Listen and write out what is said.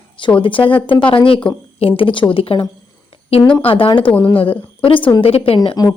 ചോദിച്ചാൽ സത്യം പറഞ്ഞേക്കും. എന്തിനു ചോദിക്കണം? ഇന്നും അതാണ് തോന്നുന്നത്. ഒരു സുന്ദരി പെണ്ണ്.